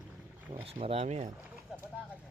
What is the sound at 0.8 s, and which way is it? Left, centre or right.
Speech, right.